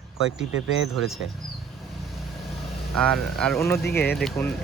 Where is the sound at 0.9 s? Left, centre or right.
Centre.